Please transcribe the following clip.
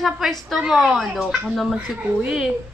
Sa pwesto mo. Loko naman si Kuya eh.